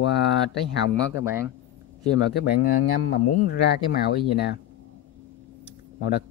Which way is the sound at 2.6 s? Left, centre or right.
Left.